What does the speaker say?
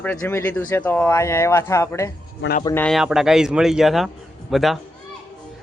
આપણે જમી લીધું છે તો અહીંયા આવ્યા હતા આપણે, પણ આપણને અહીંયા આપણા ગાઈઝ મળી ગયા હતા બધા.